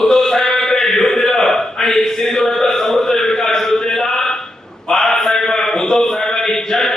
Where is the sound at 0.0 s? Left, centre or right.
Centre.